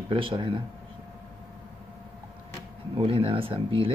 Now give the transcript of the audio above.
Pressure هنا، نقول هنا مثلا P.